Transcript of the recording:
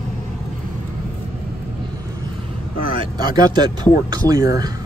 All right, I got that port clear.